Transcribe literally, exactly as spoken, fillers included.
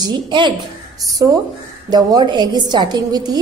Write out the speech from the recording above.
G, egg. So the word egg is starting with E.